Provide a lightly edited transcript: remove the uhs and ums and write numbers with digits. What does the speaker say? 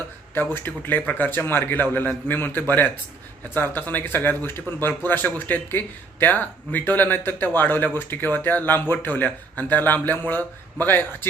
त्या गोष्टी कुठल्याही प्रकारच्या मार्गी लावलेल्या नाहीत. मी म्हणतोय बऱ्याच, याचा अर्थ असा नाही की सगळ्याच गोष्टी, पण भरपूर अशा गोष्टी आहेत की त्या मिटवल्या नाहीत तर त्या वाढवल्या गोष्टी किंवा त्या लांबवत ठेवल्या आणि त्या लांबल्यामुळं बघा.